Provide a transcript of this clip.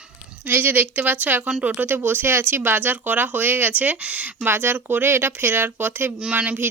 এই যে দেখতে পাচ্ছ এখন টোটোতে বসে আছি, বাজার করা হয়ে গেছে। বাজার করে এটা ফেরার পথে মানে।